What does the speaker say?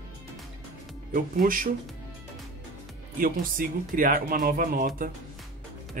Eu puxo e eu consigo criar uma nova nota.